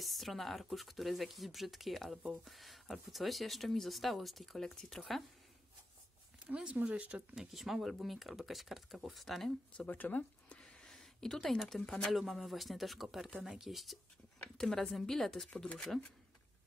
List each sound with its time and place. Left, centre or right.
0.0 s speech: centre
6.4 s speech: right
7.3 s speech: centre
9.8 s speech: left
10.9 s speech: centre
12.2 s speech: centre